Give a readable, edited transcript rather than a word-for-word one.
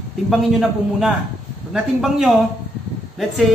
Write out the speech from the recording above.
Timbangin nyo na po muna. Pag natimbang nyo, let's say,